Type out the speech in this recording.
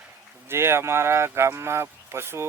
જે અમારા ગામમાં પશુ.